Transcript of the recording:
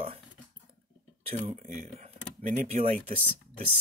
To manipulate the